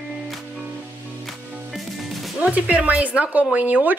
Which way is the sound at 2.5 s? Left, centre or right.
Right.